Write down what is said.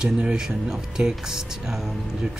Generation of text,